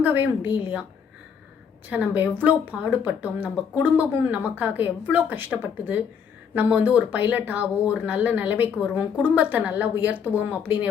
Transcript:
தாங்கவே முடியலையாம். நம்ம எவ்வளோ பாடுபட்டோம், நம்ம குடும்பமும் நமக்காக எவ்வளோ கஷ்டப்பட்டது, நம்ம வந்து ஒரு பைலட்டாகவோ ஒரு நல்ல நிலைமைக்கு வருவோம், குடும்பத்தை நல்லா உயர்த்துவோம் அப்படின்னு.